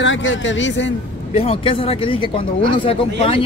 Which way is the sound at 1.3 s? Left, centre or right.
Left.